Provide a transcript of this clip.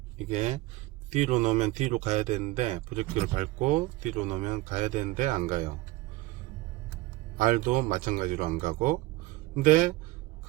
이게 D로 놓으면 D로 가야 되는데 브레이크를 밟고 D로 놓으면 가야 되는데 안 가요. R도 마찬가지로 안 가고. 근데